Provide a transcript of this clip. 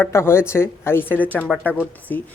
হয়েছে, আর এই সাইডের চেম্বারটা করতেছি।